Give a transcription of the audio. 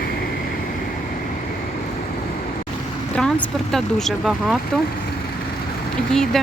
Транспорта дуже багато їде.